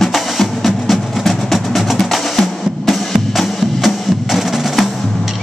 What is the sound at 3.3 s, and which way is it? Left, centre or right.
Music, centre.